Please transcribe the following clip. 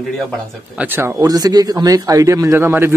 आप बढ़ा सकते हैं। अच्छा, और जैसे कि हमें एक आइडिया मिल जाता है हमारे।